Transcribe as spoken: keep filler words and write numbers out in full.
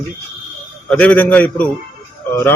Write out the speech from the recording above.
అదేవిధంగా ఇప్పుడు.